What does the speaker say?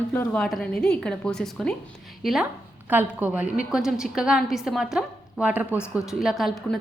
Flour water అనేది ఇక్కడ పోసేసుకొని ఇలా కలుపుకోవాలి. మీకు కొంచెం చిక్కగా అనిపిస్తే మాత్రం వాటర్ పోసుకోవచ్చు. ఇలా కలుపుకున్న.